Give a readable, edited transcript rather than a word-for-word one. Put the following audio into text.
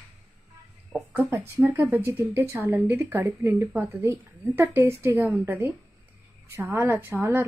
ఒక్క పచ్చిమిరపకాయ బజ్జీ తింటే చాలండి, ఇది కడుపు నిండిపోతుంది, అంత టేస్టీగా ఉంటుంది. చాలా చాలా.